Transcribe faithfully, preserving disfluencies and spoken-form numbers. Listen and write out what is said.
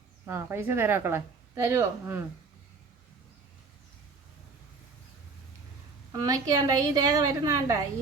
ആ, പൈസ തരാക്കളെ. തരുമോ? ഉം. അമ്മയ്ക്ക് കണ്ട ഈ രേഖ വരുന്ന കണ്ട.